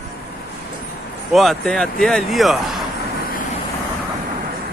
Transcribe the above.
Ó, tem até ali, ó.